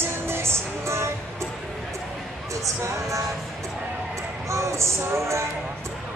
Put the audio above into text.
It's my life, oh so right.